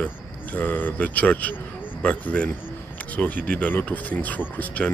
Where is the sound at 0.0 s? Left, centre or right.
Left.